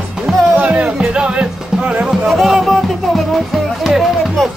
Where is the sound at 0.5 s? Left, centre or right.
Right.